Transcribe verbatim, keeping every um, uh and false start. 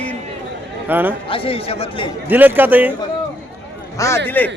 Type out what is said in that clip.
हा ना? असे हिशोबातले. दिलेत का ते? हा, दिले.